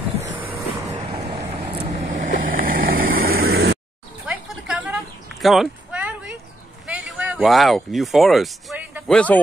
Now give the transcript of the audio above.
Wait for the camera. Come on. Where are we? Bailey, where are we? Wow, New Forest. We're in the Where's all